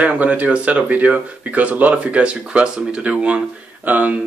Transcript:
I'm gonna do a setup video because a lot of you guys requested me to do one.